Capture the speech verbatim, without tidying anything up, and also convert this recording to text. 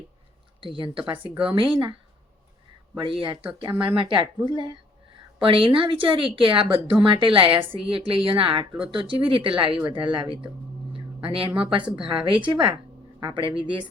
તો એને તો પાછી ગમે ના. વળી યાર તો કે અમારા માટે આટલું જ લાયા, પણ એ ના વિચારી કે આ બધો માટે લાયા છે, એટલે એના આટલો તો કેવી રીતે લાવી, વધારે લાવી તો. અને એમાં પાછું ભાવે ચેવા આપણે વિદેશ.